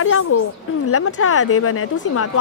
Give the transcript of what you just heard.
တယောက်ကိုလက်မထပ်ရသေးဘဲနဲ့သူ့ဆီမှာ